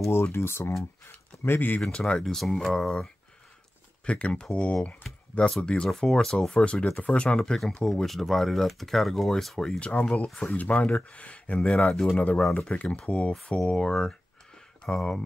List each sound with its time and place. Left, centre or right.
0.0 s speech: left
1.8 s speech: centre
2.2 s speech: centre
6.5 s speech: centre
7.3 s speech: centre
9.6 s speech: centre
11.7 s speech: centre
12.2 s speech: left